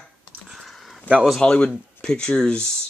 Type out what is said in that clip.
That was Hollywood Pictures.